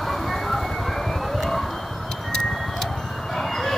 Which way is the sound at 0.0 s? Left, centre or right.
Centre.